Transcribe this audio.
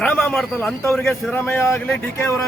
Drama ಮಾಡ್ತಲ್ಲ, ಅಂತವರಿಗೆ ಸಿದ್ದರಾಮಯ್ಯ ಆಗಲಿ, DK ಅವರ.